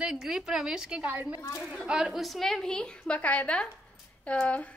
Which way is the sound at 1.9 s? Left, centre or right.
Centre.